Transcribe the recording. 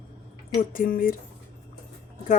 कोथिंबीर.